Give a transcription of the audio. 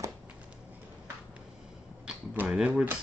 Brian Edwards.